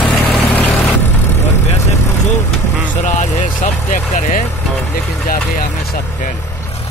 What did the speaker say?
और वैसे पूछो स्वराज है, सब ट्रैक्टर है, लेकिन जाके आगे सब फेल।